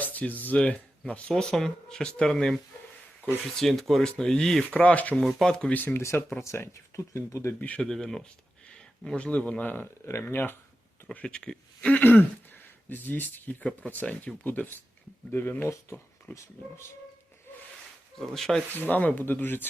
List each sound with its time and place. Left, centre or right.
0.0 s speech: left; by 2.6 s centre
3.6 s speech: centre
4.8 s speech: left
5.1 s speech: centre
5.7 s speech: left
6.0 s speech: left
7.8 s speech: centre; by 10.6 s left
11.1 s speech: centre
12.0 s speech: left
15.6 s speech: left
18.2 s speech: centre
18.9 s speech: left